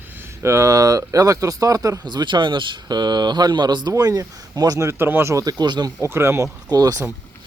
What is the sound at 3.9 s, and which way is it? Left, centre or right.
Speech, right.